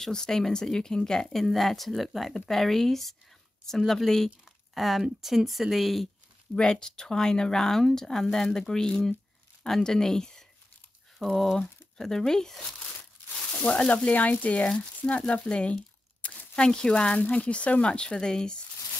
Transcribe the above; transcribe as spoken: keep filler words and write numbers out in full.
Stamens that you can get in there to look like the berries. Some lovely um, tinsely red twine around, and then the green underneath for, for the wreath. What a lovely idea. Isn't that lovely? Thank you, Anne. Thank you so much for these.